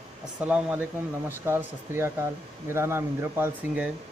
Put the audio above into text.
अस्सलाम वालेकुम, नमस्कार, सत श्री अकाल। मेरा नाम इंद्रपाल सिंह है।